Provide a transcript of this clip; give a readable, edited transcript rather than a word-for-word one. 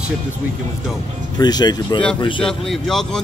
Ship this weekend was dope. Appreciate you, brother. Appreciate Definitely. If y'all going